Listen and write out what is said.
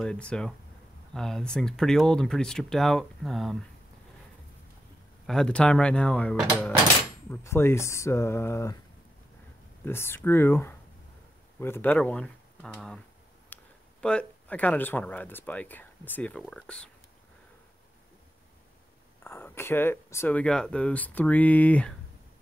So this thing's pretty old and pretty stripped out. If I had the time right now, I would replace this screw with a better one. But I kind of just want to ride this bike and see if it works. Okay, so we got those three.